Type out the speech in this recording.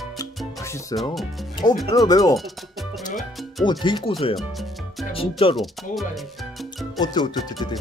맛있어요. 매워, 매워. 오, 되게 고소해요. 진짜로. 먹어봐야 되겠다. 어때, 어때, 어때, 어때?